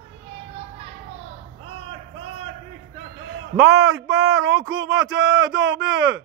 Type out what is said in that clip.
مرگ بر حکومت ادامه.